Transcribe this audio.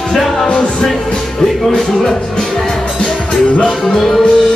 Daar zit ik nooit zo let. Wat mooi.